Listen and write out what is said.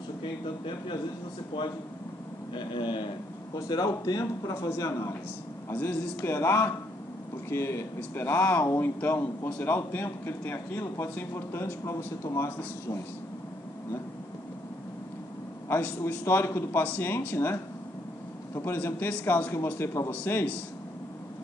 Sei o que, em tanto tempo, e às vezes você pode considerar o tempo para fazer análise. Às vezes esperar, porque esperar ou então considerar o tempo que ele tem aquilo pode ser importante para você tomar as decisões, né? O histórico do paciente, né? Então, por exemplo, tem esse caso que eu mostrei para vocês.